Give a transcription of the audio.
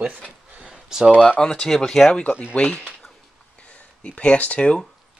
With. So on the table here we got the Wii, the PS2,